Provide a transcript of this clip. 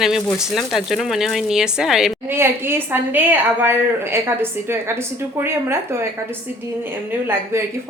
আমি বলছিলাম, তার জন্য মনে হয় নিয়ে এসে। আর এমনি আর কি সানডে আবার একাদশী, তো একাদশীটো করি আমরা, তো একাদশীর দিন এমনিও লাগবে আর কি।